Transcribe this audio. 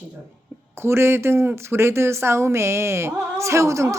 고래등 싸움에 새우등.